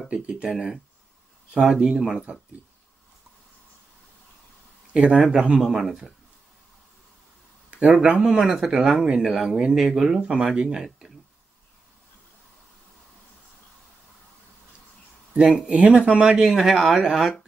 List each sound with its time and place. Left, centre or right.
0.1 s speech: centre
1.5 s speech: centre
4.9 s speech: centre
7.7 s speech: centre
10.2 s speech: centre
15.3 s speech: centre
16.3 s speech: centre